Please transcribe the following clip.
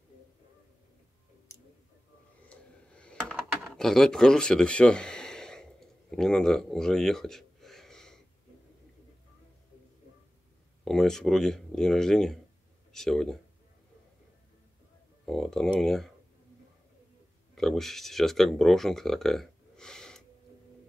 Так, давайте покажу все, да и все. Мне надо уже ехать. У моей супруги день рождения сегодня. Вот, она у меня как бы сейчас как брошенка такая.